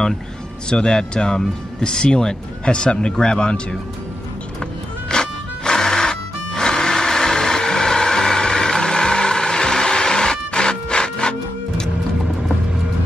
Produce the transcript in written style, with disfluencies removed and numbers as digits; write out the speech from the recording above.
So that the sealant has something to grab onto.